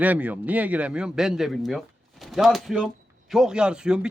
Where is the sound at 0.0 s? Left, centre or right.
Centre.